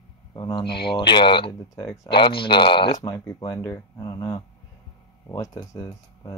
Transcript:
Going on the wall here, I did the text. I don't even know. This might be Blender. I don't know what this is, but.